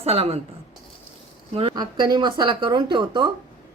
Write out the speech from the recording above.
मसाला म्हणतात. म्हणून हा कणी मसाला करून ठेवतो.